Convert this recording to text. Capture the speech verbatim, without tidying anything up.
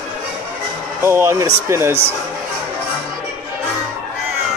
Oh, I'm gonna spinners.